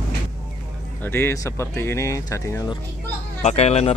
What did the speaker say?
Jadi seperti ini jadinya lur. Pakai liner.